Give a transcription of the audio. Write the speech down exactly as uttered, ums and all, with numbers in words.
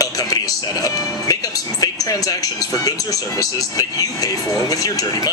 Company is set up, make up some fake transactions for goods or services that you pay for with your dirty money.